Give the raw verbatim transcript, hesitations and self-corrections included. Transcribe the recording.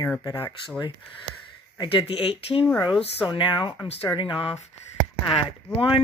Here a bit actually. I did the eighteen rows, so now I'm starting off at one.